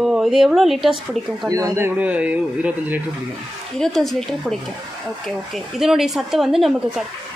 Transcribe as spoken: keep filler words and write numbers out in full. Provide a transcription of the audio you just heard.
இது எவ்வளோ லிட்டர்ஸ் பிடிக்கும்? இது வந்து எப்படி இருபத்தஞ்சு லிட்டர் பிடிக்கும். இருபத்தஞ்சு லிட்டர் பிடிக்கும். Okay okay. இதனுடைய சத்து வந்து நமக்கு க.